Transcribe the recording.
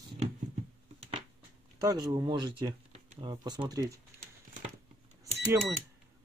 Также вы можете посмотреть схемы.